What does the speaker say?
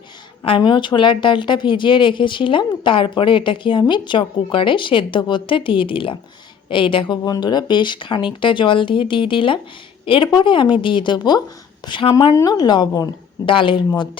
আমিও ছোলার ডালটা ভিজিয়ে রেখেছিলাম, তারপরে এটাকে আমি কুকারে সেদ্ধ করতে দিয়ে দিলাম। এই দেখো বন্ধুরা, বেশ খানিকটা জল দিয়ে দিয়ে দিলাম। এরপরে আমি দিয়ে দেবো সামান্য লবণ ডালের মধ্যে।